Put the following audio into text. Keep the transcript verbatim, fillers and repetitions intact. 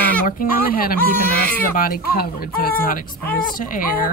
I'm working on the head. I'm keeping the rest of the body covered so it's not exposed to air.